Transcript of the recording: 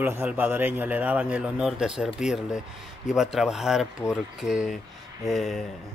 Salvadoreño le daban el honor de servirle, iba a trabajar porque